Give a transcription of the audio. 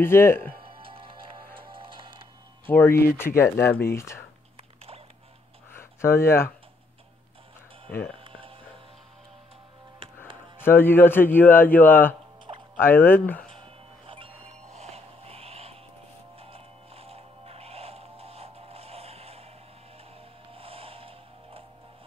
It for you to get Nebbies. So yeah. So you go to Ua Ua Island.